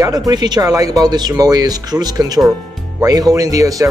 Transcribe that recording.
The other great feature I like about this remote is cruise control. When you're holding the